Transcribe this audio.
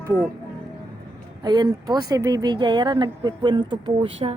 Po. Ayan po si Baby Jaira, nagkikwento po siya.